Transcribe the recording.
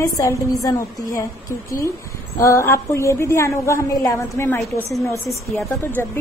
cell division होती है, क्योंकि आपको ये भी ध्यान होगा हमने 11th में माइटोसिस मेयोसिस किया था, तो जब भी